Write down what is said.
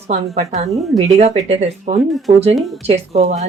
స్వామి పటాన్ని విడిగా పెట్టేసేసుకొని పూజని చేసుకోవాలి.